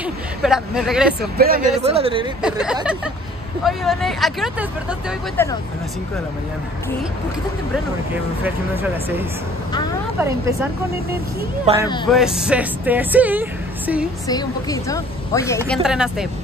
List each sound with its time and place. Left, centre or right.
0.0 s speech: centre
1.2 s speech: right
1.8 s speech: right
2.4 s a woman's voice: centre
10.1 s speech: centre
11.7 s speech: right
12.1 s speech: centre
14.2 s a woman's voice: centre
15.8 s speech: centre